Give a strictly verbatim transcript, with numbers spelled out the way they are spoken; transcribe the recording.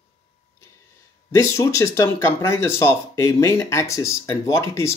This shoot system comprises of a main axis and what it is